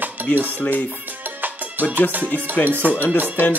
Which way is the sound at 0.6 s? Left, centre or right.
Left.